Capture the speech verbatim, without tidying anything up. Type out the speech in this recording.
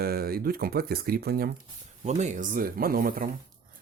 Йдуть в комплекті з кріпленням. Вони з манометром.